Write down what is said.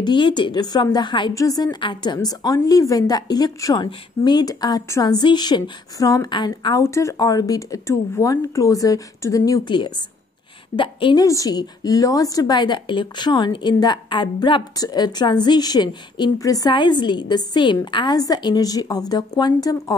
Radiated from the hydrogen atoms only when the electron made a transition from an outer orbit to one closer to the nucleus. The energy lost by the electron in the abrupt transition is precisely the same as the energy of the quantum.